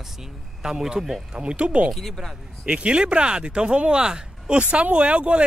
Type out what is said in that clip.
Assim. Tá muito bom, tá muito bom. Equilibrado isso. Equilibrado, então vamos lá. O Samuel, goleiro.